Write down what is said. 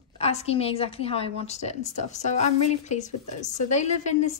asking me exactly how I wanted it and stuff. So I'm really pleased with those. So they live in this